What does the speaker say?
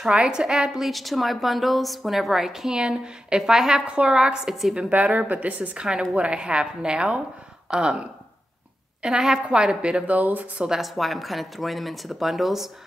Try to add bleach to my bundles whenever I can. If I have Clorox, it's even better, but this is kind of what I have now. And I have quite a bit of those, so that's why I'm kind of throwing them into the bundles.